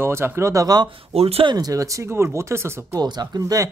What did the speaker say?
자, 그러다가 올 초에는 제가 취급을 못했었었고, 자, 근데.